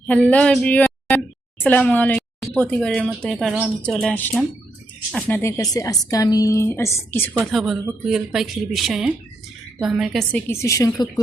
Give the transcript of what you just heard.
Hello everyone, আসসালামু আলাইকুম। প্রতিবারের মতো এবারও আমি চলে আসলাম আপনাদের কাছে। আজকে আমি কিছু কথা বলবো কোয়েল পাখির বিষয়ে। তো আমার কাছে কিছু সংখ্যক।